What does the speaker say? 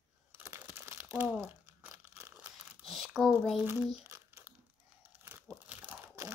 Oh. Let's go, baby.